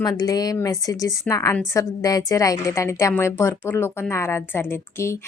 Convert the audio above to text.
मधले मेसेजेसना आन्सर द्यायचे राहिलेत आणि त्यामुळे भरपूर लोक नाराज झालेत की.